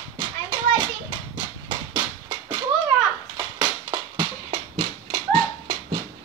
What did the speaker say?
I'm collecting cool rocks.